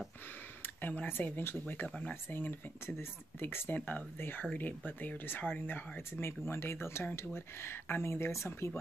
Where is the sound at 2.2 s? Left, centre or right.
Left.